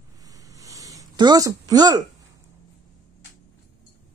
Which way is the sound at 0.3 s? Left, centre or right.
Centre.